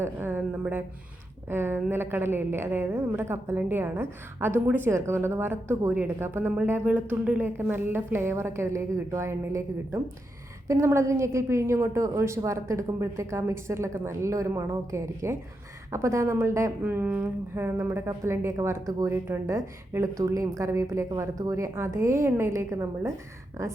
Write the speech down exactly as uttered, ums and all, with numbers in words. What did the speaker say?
നമ്മുടെ നിലക്കടലയില്ലേ, അതായത് നമ്മുടെ കപ്പലണ്ടിയാണ്, അതും കൂടി ചേർക്കുന്നുണ്ട്. ഒന്ന് വറുത്ത് കോരിയെടുക്കുക. അപ്പം നമ്മളുടെ ആ വെളുത്തുള്ളിയിലൊക്കെ നല്ല ഫ്ലേവറൊക്കെ അതിലേക്ക് കിട്ടും, ആ എണ്ണയിലേക്ക് കിട്ടും. പിന്നെ നമ്മളതിൽ ഞെക്കി പിഴിഞ്ഞങ്ങോട്ട് ഒഴിച്ച് വറുത്തെടുക്കുമ്പോഴത്തേക്ക് ആ മിക്സറിലൊക്കെ നല്ലൊരു മണമൊക്കെ ആയിരിക്കും. അപ്പോൾ അതാ നമ്മളുടെ നമ്മുടെ കപ്പലണ്ടിയൊക്കെ വറുത്ത് കോരിയിട്ടുണ്ട്. വെളുത്തുള്ളിയും കറിവേപ്പിലയൊക്കെ വറുത്ത് കോരി അതേ എണ്ണയിലേക്ക് നമ്മൾ.